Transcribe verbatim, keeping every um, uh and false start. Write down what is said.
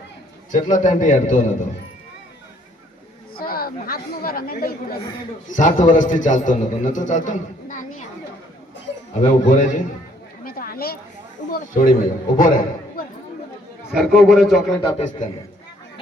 કેટલા ટાઈમથી હેડતો નતો? સાતમું વર અમે બઈ. સાત વર્ષથી ચાલતો નતો. નતો ચાલતો ને? ના, નહીં. હવે ઉભો રહેજે. અમે તો હાલે ઊભો. છોડી મેલો, ઉભો રહે, સરખો ઉભો રહે, ચોકલેટ આપીશ તને.